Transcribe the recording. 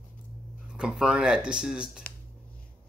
Confirm that this is